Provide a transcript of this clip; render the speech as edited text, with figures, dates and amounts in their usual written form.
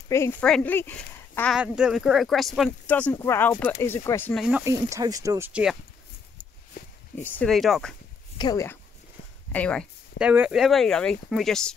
Being friendly, and the aggressive one doesn't growl but is aggressive. They're not eating toadstools, Gia. You silly dog. Kill ya. Anyway, they're really lovely. We just